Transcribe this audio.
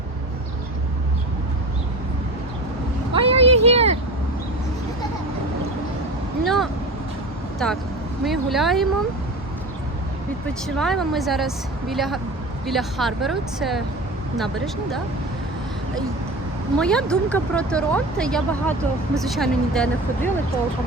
Why are you here? Ну, так, ми гуляємо, відпочиваємо. Ми зараз біля Харбору, це набережна, да? Моя думка про Торонто, я багато, ми, звичайно, ніде не ходили толком.